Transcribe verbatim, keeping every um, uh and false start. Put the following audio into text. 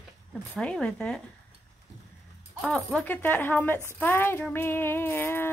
And play with it. Oh, look at that helmet, Spider-Man.